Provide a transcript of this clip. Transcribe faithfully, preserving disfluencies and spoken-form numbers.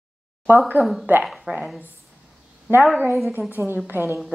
Welcome back, friends. Now we're going to continue painting the